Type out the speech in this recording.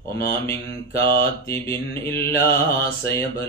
വമാ മിൻ കാതിബിൻ ഇല്ലാ.